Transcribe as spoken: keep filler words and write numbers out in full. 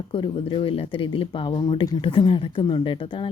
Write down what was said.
ഒരു ഉപദ്രവം ഇല്ലാത്ത രീതിയിൽ പാവം അങ്ങോട്ടും ഇങ്ങോട്ടൊക്കെ നടക്കുന്നുണ്ട് കേട്ടോ. തണൽ.